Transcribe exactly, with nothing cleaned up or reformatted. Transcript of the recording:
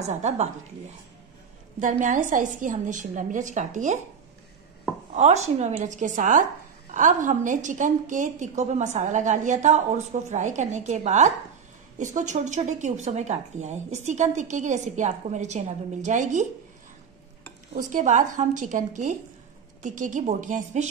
ज़्यादा बारीक लिया है। दरमियाने साइज़ की हमने शिमला मिर्च काटी है और शिमला मिर्च के साथ अब हमने चिकन के टिक्कों पे मसाला लगा लिया था और उसको फ्राई करने के बाद इसको छोटे छोटे क्यूब्सों में काट लिया है। इस चिकन टिक्के की रेसिपी आपको मेरे चैनल पे मिल जाएगी। उसके बाद हम चिकन की टिक्के की बोटियां इसमें।